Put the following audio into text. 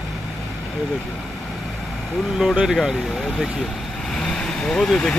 ये देखिए full loaded गाड़ी है, ये देखिए बहुत ही देखिए।